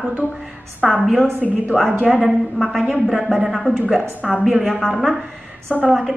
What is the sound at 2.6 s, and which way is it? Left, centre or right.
Speech, centre.